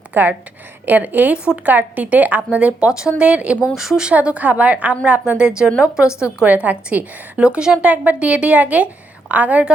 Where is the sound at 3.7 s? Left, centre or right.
Centre.